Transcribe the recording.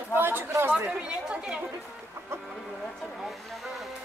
Повече грозде.